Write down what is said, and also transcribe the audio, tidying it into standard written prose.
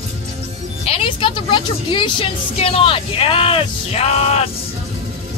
And he's got the Retribution skin on. Yes, yes!